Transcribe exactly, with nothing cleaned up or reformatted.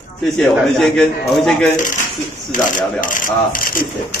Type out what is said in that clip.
谢谢，我们先跟我们先跟市市长聊聊啊，谢谢。